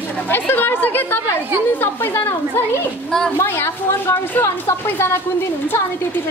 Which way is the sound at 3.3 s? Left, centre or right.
Left.